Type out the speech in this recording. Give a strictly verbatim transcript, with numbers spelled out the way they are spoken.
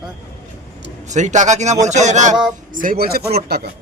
সেই টাকা কিনা বলছে এরা, সেই বলছে ফ্রড টাকা।